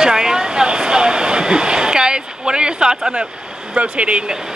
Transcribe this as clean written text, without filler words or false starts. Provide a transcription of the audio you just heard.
Giant. Guys, what are your thoughts on a rotating